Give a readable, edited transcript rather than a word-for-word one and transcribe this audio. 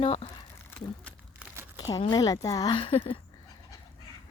เนาะ แข็งเลยล่ะจ้า